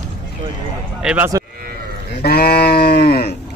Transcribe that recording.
এই বাছুর।